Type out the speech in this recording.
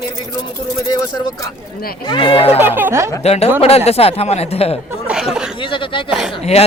निर्विघ्नं कुरु मे देव सर्व का. दंड पडेल तसा, थांबा नाही तर. 2000 रुपये घे का काय करायचं? हे.